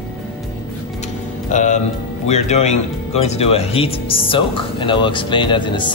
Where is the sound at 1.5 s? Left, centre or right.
Left.